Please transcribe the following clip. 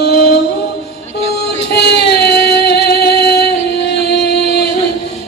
উঠে।